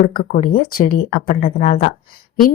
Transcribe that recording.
கொடுக்கக்கூடிய செடி அப்படின்றதுனால தான்.